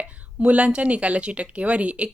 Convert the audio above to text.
मुलांच्या निकालाची टक्केवारी.